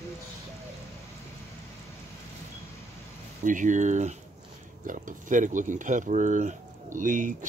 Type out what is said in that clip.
Over here, got a pathetic looking pepper, leeks.